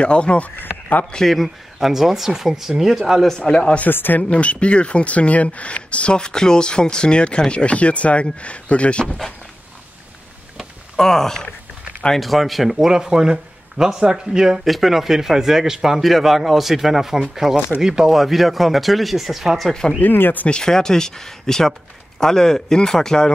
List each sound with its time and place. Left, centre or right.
0.0 s speech: left
1.2 s speech: centre
3.9 s speech: left
4.2 s speech: left
6.1 s speech: centre
11.0 s speech: centre
12.2 s speech: centre
12.7 s speech: centre
14.6 s speech: centre
18.1 s speech: centre
20.0 s speech: left
20.4 s speech: centre